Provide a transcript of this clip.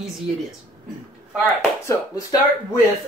Easy it is. All right, so let's start with